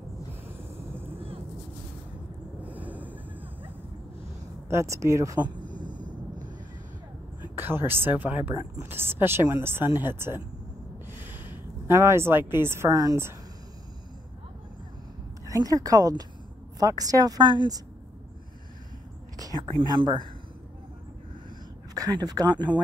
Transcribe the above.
That's beautiful. That color is so vibrant, especially when the sun hits it. I've always liked these ferns. I think they're called foxtail ferns. I can't remember. I've kind of gotten away.